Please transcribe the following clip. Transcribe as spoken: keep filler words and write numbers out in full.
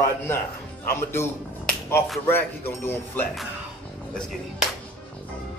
Right now, I'ma do off the rack, he gonna do them flat. Let's get it.